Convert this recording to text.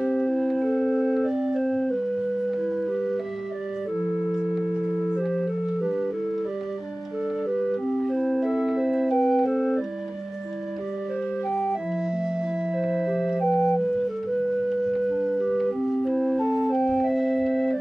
(no speech)